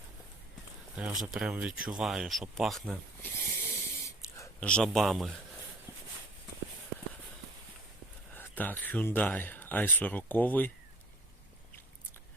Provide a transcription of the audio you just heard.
Я вже прям відчуваю, що пахне жабами. Так, Hyundai i40.